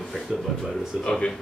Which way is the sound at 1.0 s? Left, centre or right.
Centre.